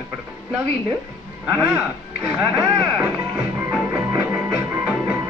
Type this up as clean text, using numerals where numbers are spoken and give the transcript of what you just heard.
Naveen.